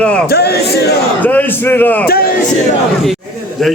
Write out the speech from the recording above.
Jai Sriram, Jai Sriram, Jai Sriram.